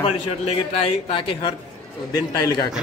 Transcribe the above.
वाली शर्ट लेंगे टाई, ताकि हर दिन टाई लगा कर।